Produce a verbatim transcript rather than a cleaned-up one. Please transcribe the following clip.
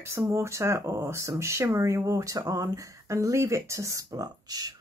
Some water or some shimmery water on and leave it to splotch.